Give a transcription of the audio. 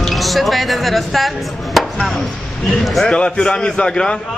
3, 2, 1, 0, start. Mam. Z kalafiorami zagra.